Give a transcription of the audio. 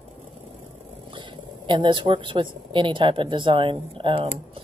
And this works with any type of design.